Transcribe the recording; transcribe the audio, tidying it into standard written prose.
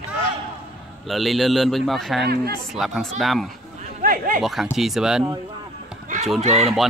លើលេងលឿនលឿនវិញមកខាងស្លាប់ខាងស្ដាំរបស់ខាង G7 ជូនចូលតំបន់។